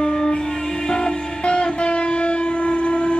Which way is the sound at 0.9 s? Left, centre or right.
Left.